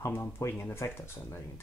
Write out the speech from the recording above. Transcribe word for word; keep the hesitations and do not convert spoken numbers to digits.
Hamnar han på ingen effekt här så händer ingenting.